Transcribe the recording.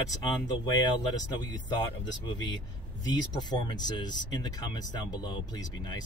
On The Whale. Let us know what you thought of this movie, these performances in the comments down below. Please be nice.